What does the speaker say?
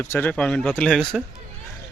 চারের পারমিট বাতিল হয়ে গেছে।